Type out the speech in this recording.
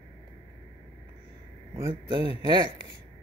What the heck?